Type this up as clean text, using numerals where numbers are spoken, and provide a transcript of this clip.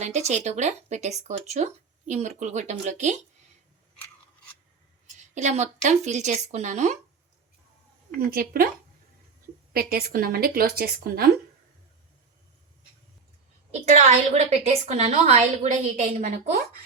అంటే చేతితో కూడా పెట్టేసుకోవచ్చు ఈ మురుకులు గొట్టంలోకి. ఇలా మొత్తం ఫిల్ చేసుకున్నాను. ఇంకెప్పుడు పెట్టేసుకుందామండి, క్లోజ్ చేసుకుందాం. ఇక్కడ ఆయిల్ కూడా పెట్టేసుకున్నాను. ఆయిల్ కూడా హీట్ అయింది మనకు.